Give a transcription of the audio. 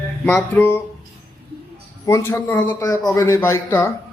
মাত্র 55,000 টাকা পাবেন এই বাইকটা।